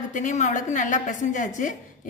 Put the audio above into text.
திணை மாவிளக்கு நல்லா பிசைஞ்சாச்சு.